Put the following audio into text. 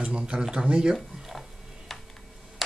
Desmontar el tornillo.